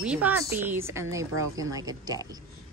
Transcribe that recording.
We bought these and they broke in like a day.